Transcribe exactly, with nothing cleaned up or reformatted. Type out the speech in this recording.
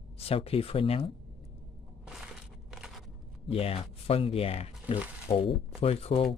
sau khi phơi nắng và phân gà được ủ phơi khô.